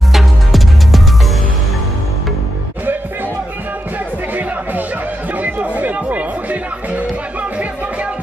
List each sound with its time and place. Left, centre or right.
0.1 s music: centre
5.3 s music: right